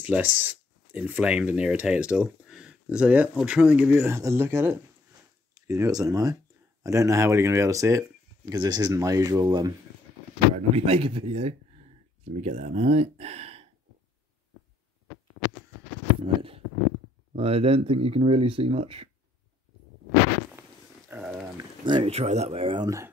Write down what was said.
It's less inflamed and irritated still. So yeah, I'll try and give you a look at it. Excuse me, what's that in my eye? I don't know how well you're going to be able to see it, because this isn't my usual where I normally make a video. Let me get that, mate. Right. I don't think you can really see much. Let me try that way around.